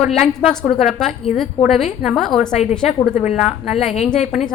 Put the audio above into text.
ஒரு lunch box கொடுக்குறப்ப இது கூடவே நம்ம ஒரு சைட் டிஷ்ஷாக கொடுத்து விடலாம். நல்லா என்ஜாய் பண்ணி.